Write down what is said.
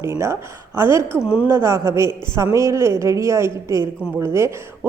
அப்படின்னா அதற்கு முன்னதாகவே சமையல் ரெடியாகிக்கிட்டு இருக்கும் பொழுது.